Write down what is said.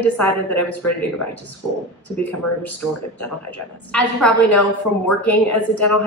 Decided that I was ready to go back to school to become a restorative dental hygienist. As you probably know from working as a dental